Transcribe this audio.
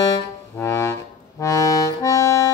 (no speech)